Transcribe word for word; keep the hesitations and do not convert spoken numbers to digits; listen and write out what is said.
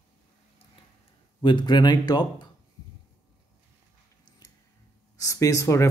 with granite top, space for